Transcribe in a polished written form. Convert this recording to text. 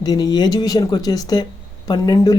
దీని ఏజ్ విషయానికి వచ్చేస్తే 12.